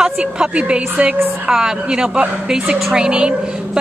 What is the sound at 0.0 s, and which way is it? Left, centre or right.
A woman's voice, centre.